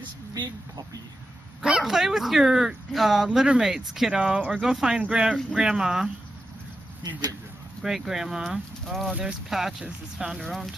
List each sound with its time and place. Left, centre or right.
1.6 s speech: centre
7.0 s speech: right
7.8 s speech: centre